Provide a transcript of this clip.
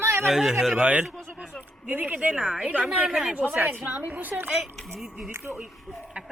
এই যে এর ভাইয়ের। দিদিকে দে না, এই তো আমি তো এখানেই বসে আছি। আমি বসে। দিদি তো ওই একটা।